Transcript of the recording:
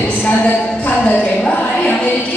ქანდაკება არის ამერიკის.